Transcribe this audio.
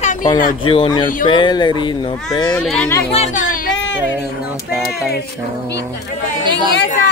Con los Junior Pellegrino, Pellegrino. Esta canción. En esa.